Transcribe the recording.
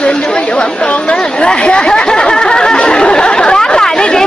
Phim cho cái vụ ẩm con đó. Dán lại đi chị.